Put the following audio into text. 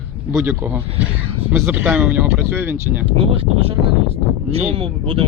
Будь-якого. Ми запитаємо у нього, працює він чи ні. Ну ви хто, ви журналіст? Ні. Чому ми будемо